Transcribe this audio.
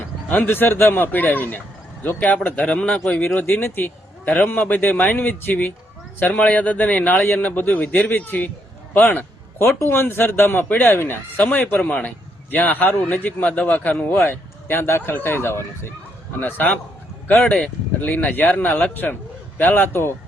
અંધશ્રદ્ધામાં પીડ્યા વિના, જોકે આપણે ધર્મના કોઈ વિરોધી નથી, ધર્મમાં બધે માનવી જ છીએ, સરમાળિયા દાદાની નાળિયેરને બધું વિધેરવી જ છીએ, પણ ખોટું અંધશ્રદ્ધામાં પીડ્યા વિના સમય પ્રમાણે જ્યાં સારું નજીકમાં દવાખાનું હોય ત્યાં દાખલ થઈ જવાનું છે. અને સાપ કરડે એટલે એના ઝેરના લક્ષણ પહેલાં તો.